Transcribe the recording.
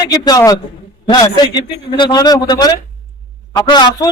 Gift দেওয়া হয়। হ্যাঁ, সেই গিফটটি বিভিন্ন ধরনের হতে পারে। আপনারা আসুন।